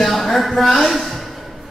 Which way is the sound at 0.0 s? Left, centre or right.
Centre.